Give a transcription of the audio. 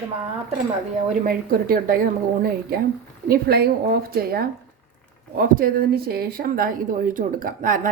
ഇത് മാത്രം മതി. ഒരു മെഴുക്കുരുട്ടി ഉണ്ടാക്കി നമുക്ക് ഊണ് കഴിക്കാം. ഇനി ഫ്ലെയിം ഓഫ് ചെയ്യാം. ഓഫ് ചെയ്തതിന് ശേഷം ഇത് ഒഴിച്ചു കൊടുക്കാം.